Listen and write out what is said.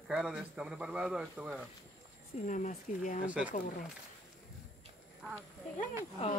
Cara de este hombre barbado, esto voy a. Sí, nada más que ya un poco borroso.